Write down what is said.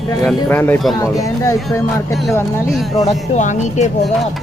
Grand hyper mall. Grand hyper മാർക്കറ്റിൽ വന്നാൽ ഈ പ്രൊഡക്റ്റ് വാങ്ങിയിട്ടേ പോകാം.